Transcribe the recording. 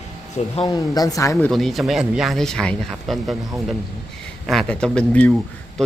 ส่วนห้องด้านซ้ายมือตรงนี้จะไม่อนุญาตให้ใช้นะครับต้นห้องด้านนี้แต่จะเป็นวิวตัว